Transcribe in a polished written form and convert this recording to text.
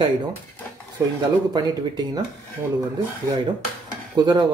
ஆகிடும். ஸோ இந்த அளவுக்கு பண்ணிட்டு விட்டிங்கன்னா உங்களுக்கு வந்து இதாகிடும். குதிரை.